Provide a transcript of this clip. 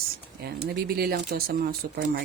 Ayan, nabibili lang to sa mga supermarket.